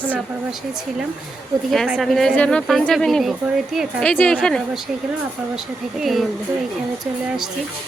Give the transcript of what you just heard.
আপার বাসায় ছিলাম, ওদিকে হ্যাঁ, সামনের জন্য পাঞ্জাবি নিব। করে দিয়ে এই যে এখানে। আপার বাসায় গেলাম, আপার বাসা থেকে এই তো এখানে চলে আসছি।